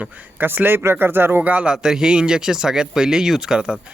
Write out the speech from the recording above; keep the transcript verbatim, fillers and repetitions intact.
कसल्याही प्रकारचा रोग आला तर हे इंजेक्शन सगळ्यात पहिले यूज करतात.